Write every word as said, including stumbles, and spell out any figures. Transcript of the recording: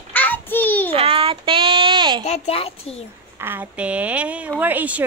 Ate. Ate! Daddy. Ate, where is your